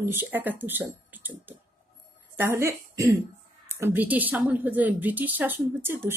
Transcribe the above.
1971 সাল পর্যন্ত। তাহলে ব্রিটিশ শাসন হচ্ছে।